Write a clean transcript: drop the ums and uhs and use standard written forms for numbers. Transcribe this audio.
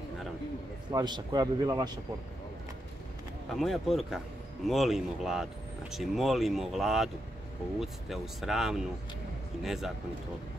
Naravno. Slaviša, koja bi bila vaša poruka? Pa moja poruka, molimo vladu, znači molimo vladu, povucite ovu sramnu i nezakonitu odluku.